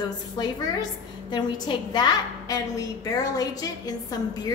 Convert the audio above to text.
Those flavors. Then we take that and we barrel age it in some beer.